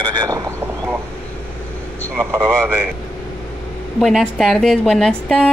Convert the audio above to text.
Gracias. Es una parada de... Buenas tardes, buenas tardes.